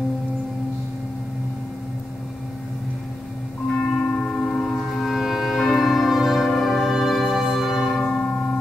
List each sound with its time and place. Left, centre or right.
3.9 s singing bowl: left
4.4 s music: centre
7.8 s church bell: left